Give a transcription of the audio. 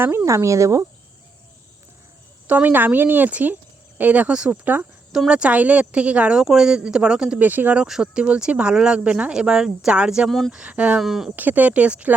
আমি নামিয়ে দেব। তো আমি নামিয়ে নিয়েছি। এই দেখো স্যুপটা। তোমরা চাইলে এর থেকে গাঢ়ও করে দিতে পারো, কিন্তু বেশি গাঢ় সত্যি বলছি ভালো লাগবে না। এবার যার যেমন খেতে টেস্ট।